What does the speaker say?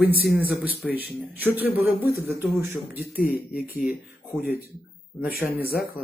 Пенсійне забезпечення. Що треба робити для того, щоб дітей, які ходять в навчальні заклади,